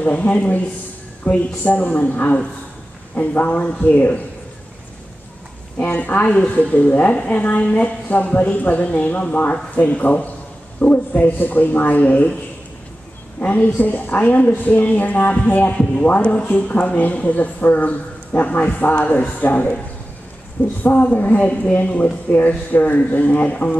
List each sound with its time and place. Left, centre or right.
0.0 s speech: left
5.8 s speech: left
13.4 s speech: left